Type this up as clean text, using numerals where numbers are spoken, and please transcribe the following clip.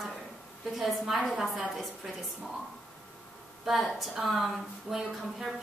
Because my data set is pretty small. But when you compare